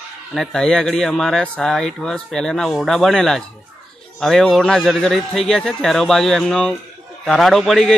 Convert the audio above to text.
અને ત્યાં આગળ અમારે 60 વર્ષ પહેલાંના ઓરડા બનેલા છે. હવે એ ઓરડા જર્જરિત થઈ ગયા છે, ચારો બાજુ એમનો તરાડો પડી ગઈ.